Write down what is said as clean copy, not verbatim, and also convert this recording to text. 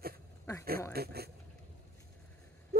I know it.